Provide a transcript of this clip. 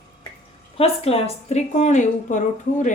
First class ત્રિકોણ એવું પરોઠું.